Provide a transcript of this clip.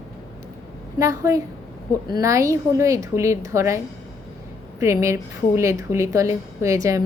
না হয় নাই হলো এই ধুলির ধরায়, প্রেমের ফুল এ ধুলিতলে হয়ে যায়।